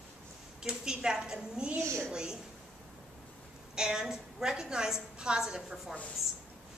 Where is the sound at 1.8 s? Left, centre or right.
Right.